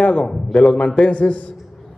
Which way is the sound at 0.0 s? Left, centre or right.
Left.